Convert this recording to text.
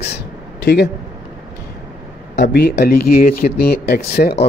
ठीक है। अभी अली की एज कितनी है, एक्स है, और।